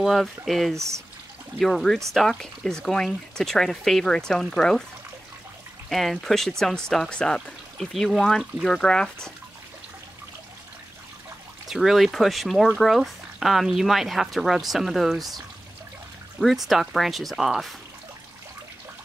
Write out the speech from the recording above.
Of is your rootstock is going to try to favor its own growth and push its own stalks up. If you want your graft to really push more growth, you might have to rub some of those rootstock branches off.